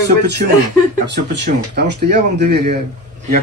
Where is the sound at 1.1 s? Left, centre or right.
Right.